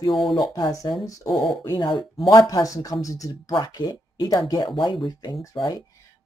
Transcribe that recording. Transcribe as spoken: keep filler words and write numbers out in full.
Your lot persons, or, you know, my person comes into the bracket. He don't get away with things, right?